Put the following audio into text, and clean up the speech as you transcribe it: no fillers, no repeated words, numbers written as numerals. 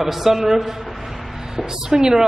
Have a sunroof, swinging around.